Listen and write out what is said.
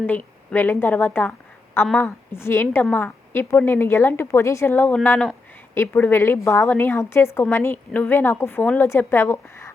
వెళ్ళిన తర్వాత, అమ్మా ఏంటమ్మా ఇప్పుడు నేను ఎలాంటి పొజిషన్లో ఉన్నాను, ఇప్పుడు వెళ్ళి బావని హక్ చేసుకోమని నువ్వే నాకు ఫోన్లో చెప్పావు.